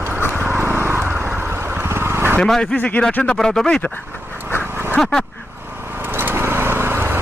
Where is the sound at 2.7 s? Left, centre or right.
Left.